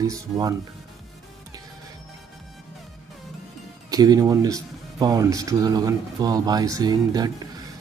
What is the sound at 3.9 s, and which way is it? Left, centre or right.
Speech, centre.